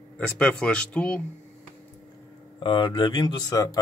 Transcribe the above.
SP Flash Tool для Windows.